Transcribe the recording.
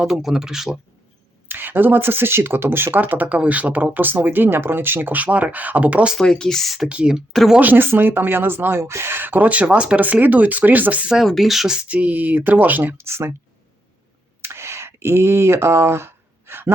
Думку не прийшло. Я думаю, це все чітко, тому що карта така вийшла про сновидіння, про нічні кошмари, або просто якісь такі тривожні сни, там, я не знаю. Коротше, вас переслідують, скоріш за все, в більшості тривожні сни. І